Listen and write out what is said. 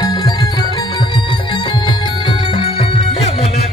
ये मोला।